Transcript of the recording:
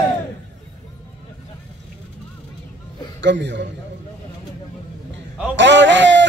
कमी आवाज. आवाज.